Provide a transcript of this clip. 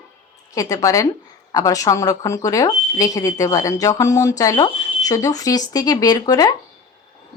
খেতে পারেন, আবার সংরক্ষণ করেও রেখে দিতে পারেন। যখন মন চাইলো শুধু ফ্রিজ থেকে বের করে।